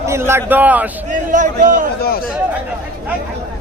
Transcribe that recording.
3 lakh 10। 3 lakh 10।